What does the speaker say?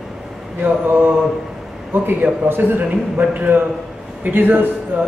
Yeah, okay, yeah, process is running, but it is a